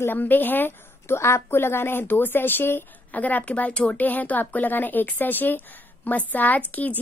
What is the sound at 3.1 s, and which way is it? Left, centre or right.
Speech, left.